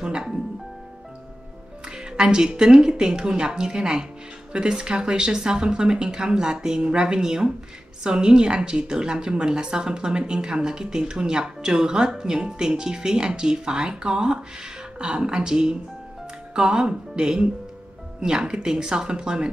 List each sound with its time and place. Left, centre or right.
0.0 s music: right
1.9 s a woman's voice: centre